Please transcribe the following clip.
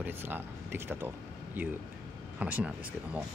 列ができたという話なんですけども。